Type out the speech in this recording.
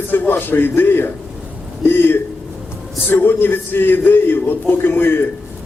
Це ваша ідея. І сьогодні від цієї ідеї, от поки ми